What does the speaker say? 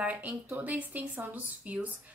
Em toda a extensão dos fios.